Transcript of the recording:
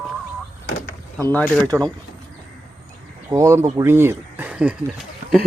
നന്നായിട്ട് കഴിച്ചോണം. ഗോതമ്പ് പുഴുങ്ങിയത്.